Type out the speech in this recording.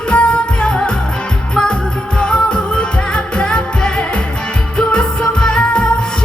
마음이 너무 답답해. 돌아서 말없이.